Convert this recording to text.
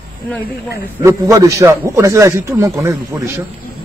No, you didn't want Le pouvoir de chat. Vous connaissez ça ici, tout le monde connaît le pouvoir de chat.